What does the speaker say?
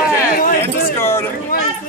Can't discard them.